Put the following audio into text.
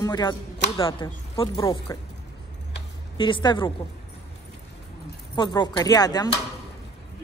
Ряд. Куда ты? Под бровкой. Переставь руку. Под бровкой. Рядом.